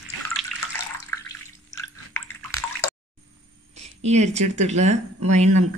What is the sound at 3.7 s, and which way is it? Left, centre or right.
Speech, centre.